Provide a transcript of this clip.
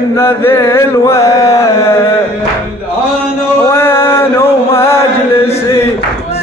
نذل وين أنا وين ومجلسي.